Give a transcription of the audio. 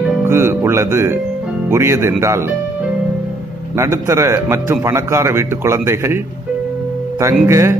உள்ளது உரியது என்றால், நடுத்தர மற்றும் பணக்கார வீட்டு குழந்தைகள் தங்க